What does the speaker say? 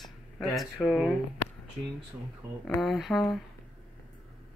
That's cool. Jeans on top. Uh-huh.